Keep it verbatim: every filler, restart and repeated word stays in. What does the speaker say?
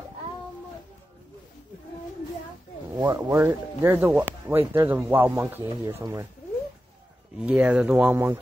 What? Where? There's a wait. There's a wild monkey in here somewhere. Yeah, there's a wild monkey.